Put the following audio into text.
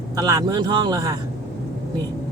ตลาดเมืองทองแล้วค่ะ นี่